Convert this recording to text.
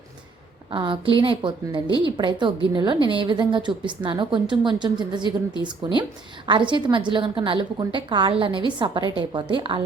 Clean అయిపోతుందండి. ఇప్పుడైతే ఒక గిన్నెలో నేను ఏ విధంగా చూపిస్తున్నానో కొంచెం కొంచెం చింత చిగురుని తీసుకుని అరచేతి మధ్యలో కనుక నలుపుకుంటే కాళ్ళు అనేవి సపరేట్ అయిపోతాయి. అలా.